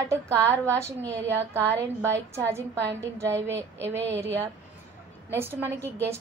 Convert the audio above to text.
Car washing area, car and bike charging point in drive away area. Next మనకి guest.